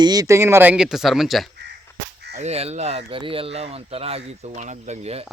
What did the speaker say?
ಈ ತೆಂಗಿನ ಮರ ಹೆಂಗಿತ್ತು ಸರ್ ಮುಂಚೆ? ಅದೇ ಎಲ್ಲ ಗರಿ ಎಲ್ಲ ಒಂಥರ ಆಗಿತ್ತು ಒಣಗ್ದಂಗೆ.